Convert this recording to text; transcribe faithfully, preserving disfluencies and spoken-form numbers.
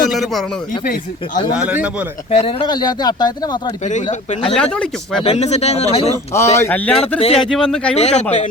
എല്ലാരും പറയണത്. ഈ ഫേസ് അതുകൊണ്ട് ലാലേട്ടനെ പോലെ. പെരേരയുടെ കല്യാണത്തിന് അട്ടായത്തിനെ മാത്രം അടിപ്പിക്കൂല. അല്ലാതെ വിളിക്കും. പെണ്ണ് സെറ്റായെന്ന്. കല്യാണത്തിന് സ്റ്റേജിൽ വന്ന് കൈ കൊടുക്കാൻ പാടില്ല.